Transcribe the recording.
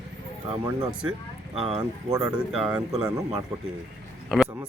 ಆ ಮಣ್ಣು ಹೊರಿಸಿ ಓಡಾಡೋದಕ್ಕೆ ಅನುಕೂಲವನ್ನು ಮಾಡಿಕೊಟ್ಟಿದ್ದೀವಿ. ಸಮಸ್ಯೆ.